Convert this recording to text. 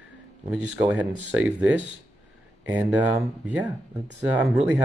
Let me just go ahead and save this. And yeah, I'm really happy.